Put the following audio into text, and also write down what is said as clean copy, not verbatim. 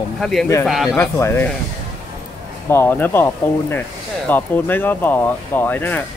ถ้าเลี้ยงด้วยฟาร์ม เห็นว่าสวยเลย บ่อนะบ่อปูนเนี่ยบ่อปูนไม่ก็บ่อไอ้นั่นน่ะ